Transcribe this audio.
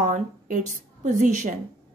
On its position.